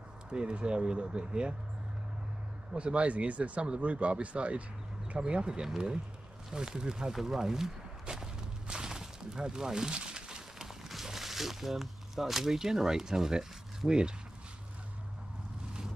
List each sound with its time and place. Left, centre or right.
0.3 s speech: right
2.7 s speech: right
5.2 s speech: right
6.5 s speech: right
7.1 s speech: centre
8.2 s a sound: right
10.6 s a sound: centre
11.1 s speech: centre
13.8 s speech: right